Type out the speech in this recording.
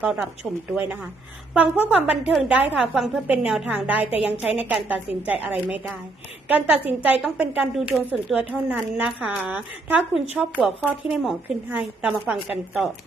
ก็รับชมด้วยนะคะ ฟังเพื่อความบันเทิงได้ค่ะ ฟังเพื่อเป็นแนวทางได้ แต่ยังใช้ในการตัดสินใจอะไรไม่ได้ การตัดสินใจต้องเป็นการดูดวงส่วนตัวเท่านั้นนะคะ ถ้าคุณชอบหัวข้อที่แม่หมอขึ้นให้ เรามาฟังกันต่อ